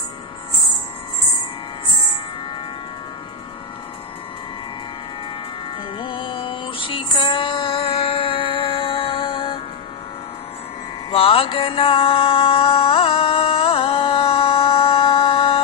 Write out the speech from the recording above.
மூஷிக வாகனா.